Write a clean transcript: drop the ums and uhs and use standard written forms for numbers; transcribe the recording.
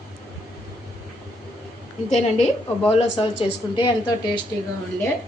ఇంతేనండి, ఒక బౌల్లో సర్వ్ చేసుకుంటే ఎంతో టేస్టీగా ఉండే.